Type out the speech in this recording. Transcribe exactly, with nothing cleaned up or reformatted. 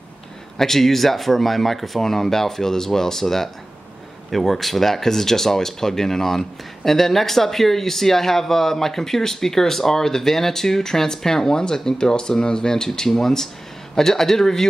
I actually use that for my microphone on Battlefield as well, so that it works for that because it's just always plugged in and on. And then next up here, you see I have uh, my computer speakers are the Vanatoo transparent ones. I think they're also known as Vanatoo T ones. I, I did a review